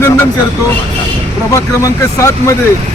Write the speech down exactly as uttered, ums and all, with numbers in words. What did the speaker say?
अभिनंदन करतो. प्रभाग क्रमांक सात मध्ये.